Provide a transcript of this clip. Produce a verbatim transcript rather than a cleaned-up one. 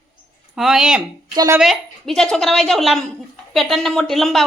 હા, એમ. ચલ, હવે બીજા છોકરા આવી જાવ. લાંબ પેટર્ન ને મોટી લંબા.